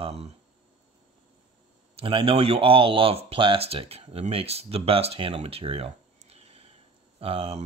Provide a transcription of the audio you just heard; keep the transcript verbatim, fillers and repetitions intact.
Um, and I know you all love plastic. It makes the best handle material. Um,